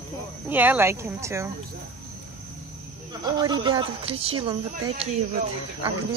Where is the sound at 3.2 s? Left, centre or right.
Centre.